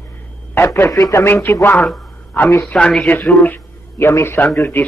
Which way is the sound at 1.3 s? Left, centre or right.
Left.